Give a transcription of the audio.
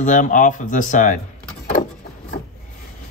Them off of this side.